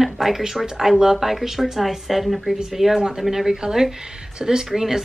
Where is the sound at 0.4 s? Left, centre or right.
Centre.